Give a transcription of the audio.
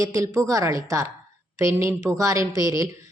புகார் அளித்தார். பெண்ணின் புகாரின் பேரில்